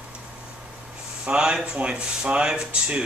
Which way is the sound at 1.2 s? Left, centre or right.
Centre.